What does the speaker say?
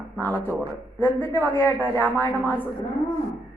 നാളെ ചോറ്. ഇതെന്തിന്റെ വകയായിട്ടാണ്? രാമായണ മാസത്തിന്.